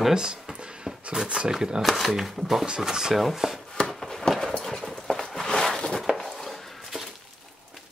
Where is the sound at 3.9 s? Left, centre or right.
Centre.